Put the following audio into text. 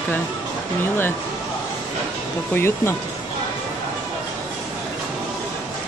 Такая милая. Так уютно.